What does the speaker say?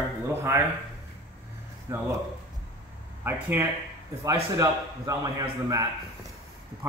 A little higher. Now look, I can't, if I sit up without my hands on the mat, the